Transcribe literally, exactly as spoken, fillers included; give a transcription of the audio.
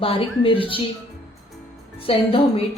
बारीक मिरची, सेंधव मीठ.